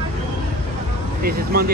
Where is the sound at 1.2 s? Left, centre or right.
Right.